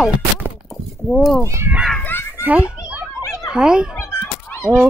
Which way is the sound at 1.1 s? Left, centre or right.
Centre.